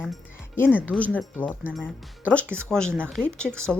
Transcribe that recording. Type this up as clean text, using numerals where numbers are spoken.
І не дуже плотними. Трошки схожі на хлібчик.